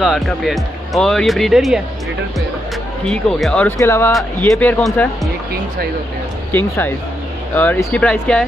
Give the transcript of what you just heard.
1000 का पेयर। और ये ब्रीडर ही है? Breeder pair. ठीक हो गया। और उसके अलावा ये पेयर कौन सा है? ये किंग साइज होते हैं। King size. और इसकी प्राइस क्या है?